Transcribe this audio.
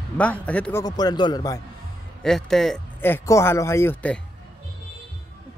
Va, a 7 cocos por el dólar, va. Escójalos ahí usted.